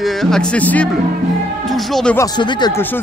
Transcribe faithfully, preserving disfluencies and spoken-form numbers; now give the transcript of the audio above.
Accessible, toujours devoir sauver quelque chose.